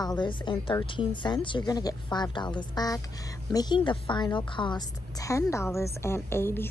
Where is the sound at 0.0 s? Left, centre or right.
Centre.